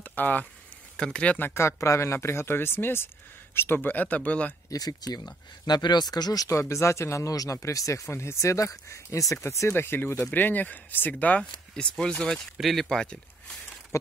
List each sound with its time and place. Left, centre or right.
0.0 s a sound: left
0.9 s speech: centre
1.5 s speech: left; by 4.6 s centre
4.6 s speech: left
6.5 s speech: left; by 13.6 s centre